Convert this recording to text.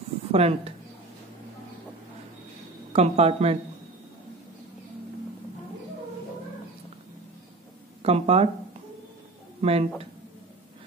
Front compartment.